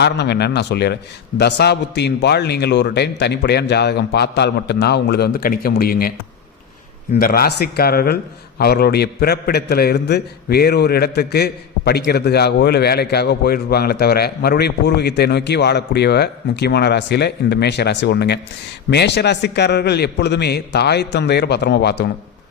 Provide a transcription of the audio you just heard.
காரணம் என்னன்னு நான் சொல்லிடுறேன். தசாபுத்தியின் பால் நீங்கள் ஒரு டைம் தனிப்படையான ஜாதகம் பார்த்தால் மட்டும்தான் உங்களுக்கு வந்து கணிக்க முடியுங்க. இந்த ராசிக்காரர்கள் அவர்களுடைய பிறப்பிடத்தில் இருந்து வேறொரு இடத்துக்கு படிக்கிறதுக்காகவோ இல்லை வேலைக்காகவோ போயிட்டு இருப்பாங்களே தவிர மறுபடியும் பூர்வீகத்தை நோக்கி வாழக்கூடிய முக்கியமான ராசியில் இந்த மேஷ ராசி ஒன்றுங்க. மேஷ ராசிக்காரர்கள் எப்பொழுதுமே தாய் தந்தையர் பத்திரமா பார்த்துக்கணும்.